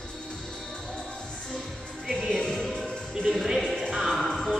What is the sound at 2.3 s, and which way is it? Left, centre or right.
Music, centre.